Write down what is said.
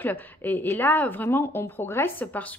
Et là, vraiment, on progresse parce